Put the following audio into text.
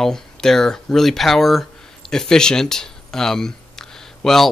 They're really power efficient. Well,